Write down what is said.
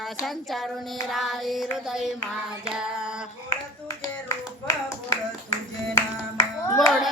संचारुनी राई हृदय माझ्या. गोड तुझे रूप, गोड तुझे नाम. गोड.